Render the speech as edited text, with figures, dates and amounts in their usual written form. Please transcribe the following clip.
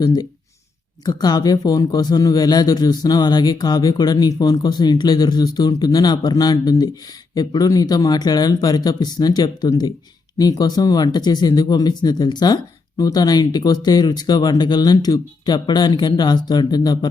ఇంకా కావ్య ఫోన్ కోసం నువ్వు ఎలా ఎదురు చూస్తున్నావు, అలాగే కావ్య కూడా నీ ఫోన్ కోసం ఇంట్లో ఎదురు చూస్తూ ఉంటుందని అపర్ణ అంటుంది. ఎప్పుడూ నీతో మాట్లాడాలని పరితపిస్తుందని చెప్తుంది. నీ కోసం వంట చేసి ఎందుకు పంపించిందో తెలుసా? నువ్వు తన ఇంటికి వస్తే రుచిగా వండగలనని చెప్పడానికని రాస్తూ అంటుంది అపర్ణ.